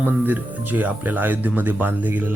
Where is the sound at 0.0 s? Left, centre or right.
Right.